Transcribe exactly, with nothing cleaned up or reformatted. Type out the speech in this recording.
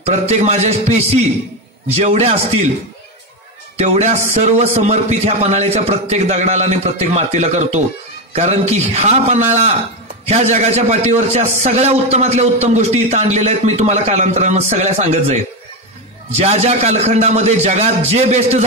प्रत्येक माझ्या पेशी जेवढ्या असतील तेवढ्या सर्व समर्पित ह्या पन्हाळ्याच्या प्रत्येक दगडाला आणि प्रत्येक मातीला करतो. कारण की हा पन्हाळा ह्या जगाच्या पाठीवरच्या सगळ्या उत्तमातल्या उत्तम गोष्टी इथं आणलेल्या आहेत. मी तुम्हाला कालांतरानं सगळ्या सांगत जाईल. ज्या ज्या कालखंडामध्ये जगात जे बेस्ट.